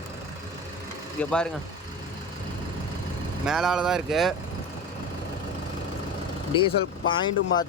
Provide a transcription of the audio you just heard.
இங்கே பாருங்க, மேலால தான் இருக்குது. டீசல் பாயிண்ட்டும்.